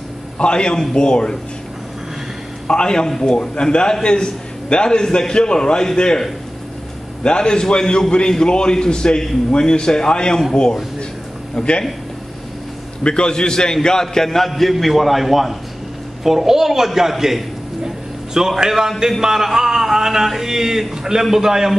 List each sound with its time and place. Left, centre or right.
0.4 s a man's voice: left
2.7 s a man's voice: left
7.2 s a man's voice: left
13.0 s a man's voice: left; by 17.4 s centre
17.8 s a sound: centre
18.6 s a man's voice: centre